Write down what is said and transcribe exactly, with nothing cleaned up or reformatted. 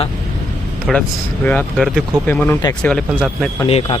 थोड्याच वेळात गर्दी खूप आहे म्हणून टॅक्सीवाले पण जात नाहीत, पण एक.